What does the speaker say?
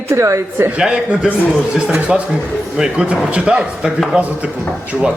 Тройці. Я, як не дивно, зі Станіславським, ну, і коли це прочитав, так відразу, типу, чувак,